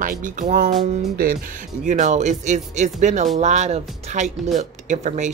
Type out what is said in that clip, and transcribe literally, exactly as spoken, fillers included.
Might be cloned, and you know, it's it's it's been a lot of tight-lipped information.